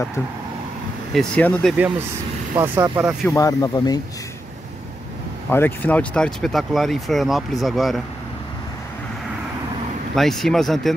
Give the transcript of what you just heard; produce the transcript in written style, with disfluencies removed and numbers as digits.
Esse ano devemos passar para filmar novamente. Olha que final de tarde espetacular em Florianópolis agora. Lá em cima as antenas.